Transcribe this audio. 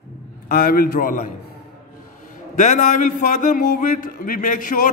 I will draw a line. Then I will further move it. We make sure